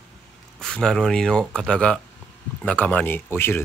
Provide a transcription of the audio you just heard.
船乗りの方が仲間にお昼。